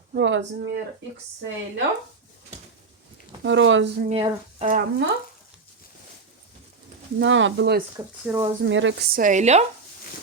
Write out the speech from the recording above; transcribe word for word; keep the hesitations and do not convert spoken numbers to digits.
Розмір X L, розмір М. На блискавці розмір X L.